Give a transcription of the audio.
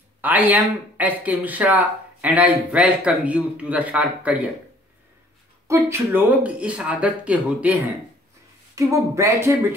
I am SK Mishra and I welcome you to the Sharp Career. कुछ लोग इस आदत के होते हैं कि वो बैठे।